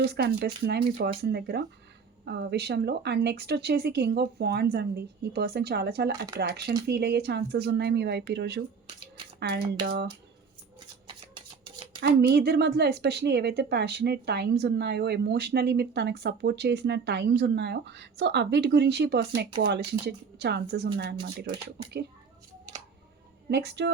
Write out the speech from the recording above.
కనిపిస్తున్నాయి మీ పర్సన్ దగ్గర విషయంలో. అండ్ నెక్స్ట్ వచ్చేసి king of wands అండి. ఈ పర్సన్ చాలా చాలా అట్రాక్షన్ ఫీల్ అయ్యే ఛాన్సెస్ ఉన్నాయి మీ వైపు ఈరోజు. అండ్ మీ ఇద్దరి మధ్యలో ఎస్పెషల్లీ ఏవైతే ప్యాషనేట్ టైమ్స్ ఉన్నాయో, ఎమోషనల్లీ మీరు తనకు సపోర్ట్ చేసిన టైమ్స్ ఉన్నాయో, సో అవిటి గురించి ఈ పర్సన్ ఎక్కువ ఆలోచించే ఛాన్సెస్ ఉన్నాయన్నమాట ఈరోజు. ఓకే. నెక్స్ట్.